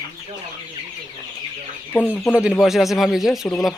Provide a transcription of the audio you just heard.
15 দিন বয়সের আছে ফার্মি, যে ছোটোগুলো।